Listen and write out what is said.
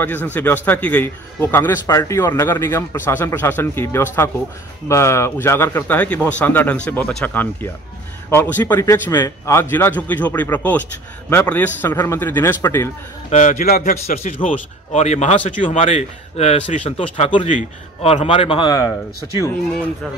जिस ढंग से व्यवस्था की गई वो कांग्रेस पार्टी और नगर निगम प्रशासन की व्यवस्था को उजागर करता है कि बहुत शानदार ढंग से बहुत अच्छा काम किया। और उसी परिप्रेक्ष्य में आज जिला झुग्गी झोपड़ी प्रकोष्ठ मैं प्रदेश संगठन मंत्री दिनेश पटेल, जिला अध्यक्ष सरसिज घोष और ये महासचिव हमारे श्री संतोष ठाकुर जी और हमारे महासचिव।